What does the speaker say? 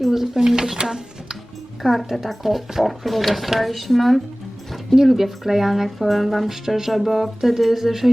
I uzupełnić jeszcze kartę taką, o, którą dostaliśmy. Nie lubię wklejanek, powiem Wam szczerze, bo wtedy z